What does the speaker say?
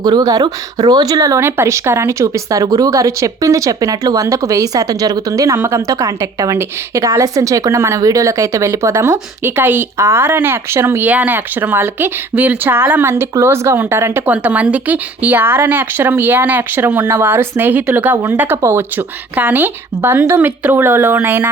గురువుగారు రోజులలోనే పరిష్కారాన్ని చూపిస్తారు. గురువుగారు చెప్పింది చెప్పినట్లు 100కు 1000% జరుగుతుంది. నమ్మకంతో కాంటాక్ట్ అవ్వండి. ఇక ఆలస్యం చేయకుండా మనం వీడియోలోకి అయితే వెళ్ళిపోదాము. ఇక ఈ ఆర్ అనే అక్షరం, ఏ అనే అక్షరం వాళ్ళకి వీళ్ళు చాలా మంది క్లోజ్గా ఉంటారు. అంటే కొంతమందికి ఈ ఆర్ అనే అక్షరం, ఏ అనే అక్షరం ఉన్నవారు స్నేహితులుగా ఉండకపోవచ్చు. కానీ బంధుమిత్రులలోనైనా